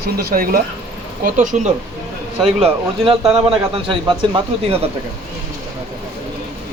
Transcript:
সুন্দর শাড়িগুলো, কত সুন্দর শাড়িগুলো, অরিজিনাল তানাবানা কাতান শাড়ি পাচ্ছেন মাত্র 3000 টাকা।